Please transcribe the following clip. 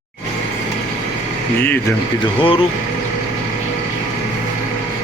Їдемо під гору.